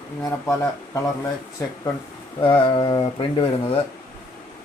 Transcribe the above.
ഇങ്ങനെ പല കളറിലെ ചെക്ക് പ്രിന്റ് വരുന്നത്.